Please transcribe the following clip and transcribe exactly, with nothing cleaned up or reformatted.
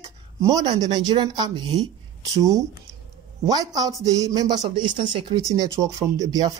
More than the Nigerian army to wipe out the members of the Eastern Security Network from the Biafra.